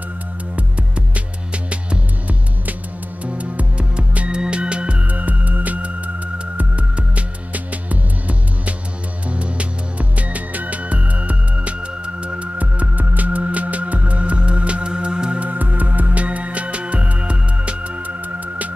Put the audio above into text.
(no speech)